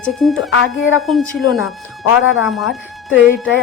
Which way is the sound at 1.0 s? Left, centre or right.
Centre.